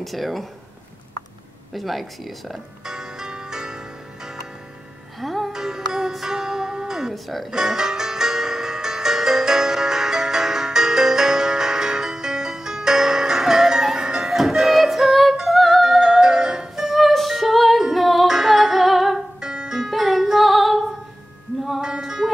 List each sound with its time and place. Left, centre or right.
0.0 s speech: centre
1.7 s speech: centre
2.8 s music: centre
5.2 s music: centre
5.5 s music: centre
7.2 s speech: centre
7.5 s music: centre
15.8 s music: centre
19.4 s music: centre
22.0 s music: centre